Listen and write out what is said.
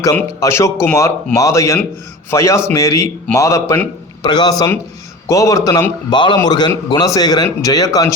Ashokkumar, Mathaiyan, Fayaz Mary, Mathappan, Prakasam, Govardhanam, Balamurugan, Gunasekaran, Jayakanchi.